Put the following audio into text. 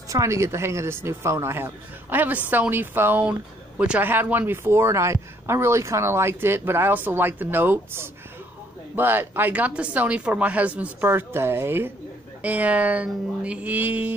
Trying to get the hang of this new phone I have. I have a Sony phone, which I had one before, and I really kind of liked it, but I also like the notes. But I got the Sony for my husband's birthday, and he